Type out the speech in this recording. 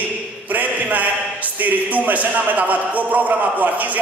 Πρέπει να στηριχτούμε σε ένα μεταβατικό πρόγραμμα που αρχίζει.